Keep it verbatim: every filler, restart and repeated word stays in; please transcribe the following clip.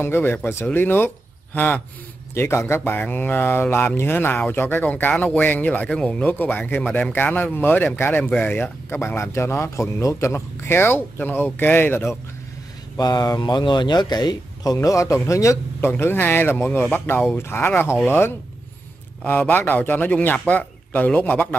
Trong cái việc mà xử lý nước ha, chỉ cần các bạn làm như thế nào cho cái con cá nó quen với lại cái nguồn nước của bạn, khi mà đem cá nó mới đem cá đem về á, các bạn làm cho nó thuần nước, cho nó khéo, cho nó ok là được. Và mọi người nhớ kỹ, thuần nước ở tuần thứ nhất, tuần thứ hai là mọi người bắt đầu thả ra hồ lớn, à, bắt đầu cho nó dung nhập á, từ lúc mà bắt đầu.